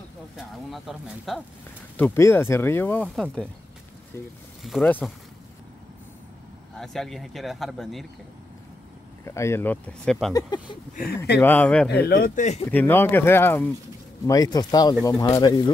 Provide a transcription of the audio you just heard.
O sea, una tormenta. Tupida, ese río va bastante. Sí. Grueso. A ver si alguien se quiere dejar venir, que... Hay elote, sépanlo. Y van a ver. Elote. Y si no, aunque sea maíz tostado, le vamos a dar ahí.